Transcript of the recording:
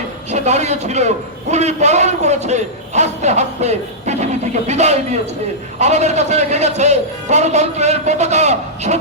সে দাঁড়িয়েছিল, গুলি পালন করেছে, হাসতে হাসতে পৃথিবী থেকে বিদায় দিয়েছে। আমাদের কাছে রেখে গেছে গণতন্ত্রের পতাকা।